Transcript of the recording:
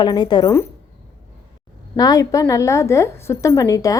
பலனை தரும். நான் இப்போ நல்லா அதை சுத்தம் பண்ணிட்டேன்.